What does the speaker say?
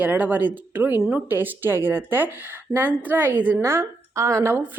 2 hour ಇಟ್ಟರು ಇನ್ನೂ ಟೇಸ್ಟಿಯಾಗಿರುತ್ತೆ. ನಂತರ ಇದನ್ನು ನಾವು.